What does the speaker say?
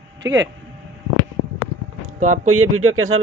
ठीक है। तो आपको ये वीडियो कैसा